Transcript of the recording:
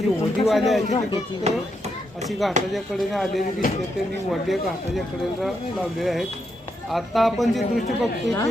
होडीवाले आहेत ते फक्त अशी घाटाच्या कडेने आलेली दिसते. त्यांनी वडे घाटाच्या कडेला लावलेले आहेत. आता आपण जे दृश्य बघतोय ते.